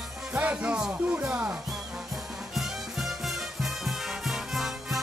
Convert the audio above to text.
Calistura.